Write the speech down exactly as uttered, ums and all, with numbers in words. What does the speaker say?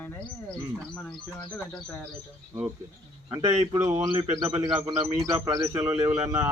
ఇస్తాను. మనం ఇచ్చామంటే వెంటనే తయారవుతాం. ఓకే, అంటే ఇప్పుడు ఓన్లీ పెద్దపల్లి కాకుండా మిగతా ప్రదేశాల్లో ఎవరన్నా.